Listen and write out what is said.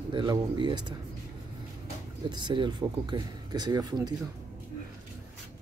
De la bombilla esta. Este sería el foco que se había fundido.